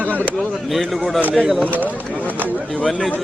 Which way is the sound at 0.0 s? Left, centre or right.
Right.